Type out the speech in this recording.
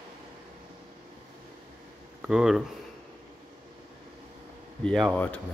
Koro bi yawo ot.